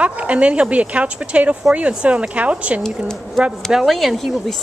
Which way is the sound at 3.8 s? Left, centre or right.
Centre.